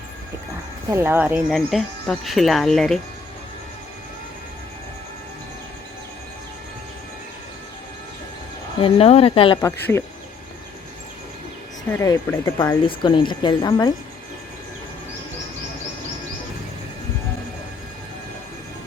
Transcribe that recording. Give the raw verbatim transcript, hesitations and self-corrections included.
ఇక తెల్లవారిందంటే పక్షుల అల్లరి. ఎన్నో రకాల పక్షులు. సరే, ఇప్పుడైతే పాలు తీసుకొని ఇంట్లోకి వెళ్దాం మరి.